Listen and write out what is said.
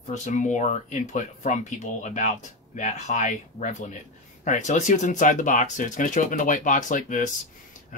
for some more input from people about that high rev limit. All right, so let's see what's inside the box. So it's going to show up in a white box like this.